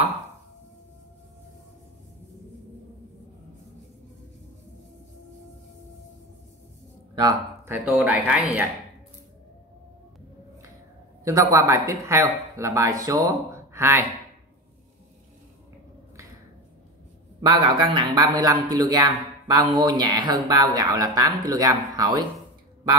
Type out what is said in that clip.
Rồi, thầy tô đại khái như vậy. Chúng ta qua bài tiếp theo là bài số 2. Bao gạo cân nặng 35 kg, bao ngô nhẹ hơn bao gạo là 8 kg. Hỏi bao